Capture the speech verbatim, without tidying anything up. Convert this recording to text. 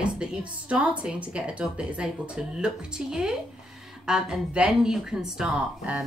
So that you're starting to get a dog that is able to look to you, um, and then you can start um,